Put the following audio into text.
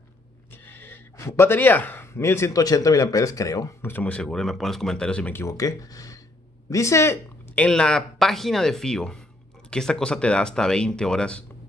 Batería, 1180 mAh creo. No estoy muy seguro, me ponen en los comentarios si me equivoqué. Dice en la página de FiiO que esta cosa te da hasta 20 horas.